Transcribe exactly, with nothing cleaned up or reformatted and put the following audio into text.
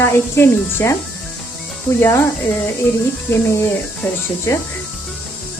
Yağ eklemeyeceğim. Bu yağ e, eriyip yemeğe karışacak.